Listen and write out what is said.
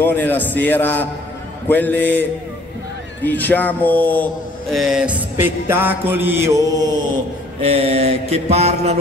La sera quelle, diciamo, spettacoli o che parlano.